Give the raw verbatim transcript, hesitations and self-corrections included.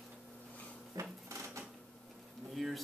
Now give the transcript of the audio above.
In the year